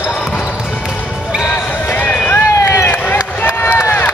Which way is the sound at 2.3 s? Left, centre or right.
Left.